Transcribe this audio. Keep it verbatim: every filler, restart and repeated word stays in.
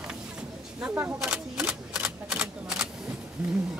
Natahovací. Tak ten to máš.